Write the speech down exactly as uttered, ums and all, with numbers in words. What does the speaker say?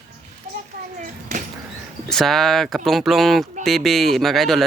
Sa Kaplongplong T V mga idol.